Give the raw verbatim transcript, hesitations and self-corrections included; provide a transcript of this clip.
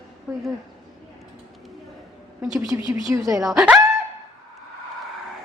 เฮ้ยเฮ้ย มันชิวชิวชิวชิวใส่เรา